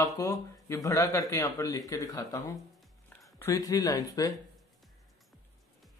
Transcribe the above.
आपको ये बड़ा करके यहाँ पर लिख के दिखाता हूँ 3 3 लाइंस पे।